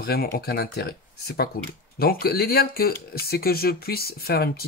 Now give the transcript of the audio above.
Vraiment aucun intérêt. C'est pas cool. Donc l'idéal c'est que je puisse faire une petite